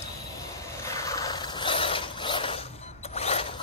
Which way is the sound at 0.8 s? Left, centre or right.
Centre.